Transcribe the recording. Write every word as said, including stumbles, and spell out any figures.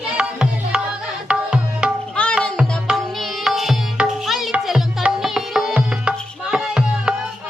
ஆனந்த பன்னீர் அள்ளி செல்லும் தண்ணீர்.